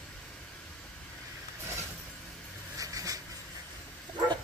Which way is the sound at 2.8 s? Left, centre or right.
Right.